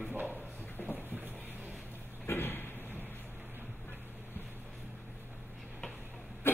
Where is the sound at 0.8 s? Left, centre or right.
Left.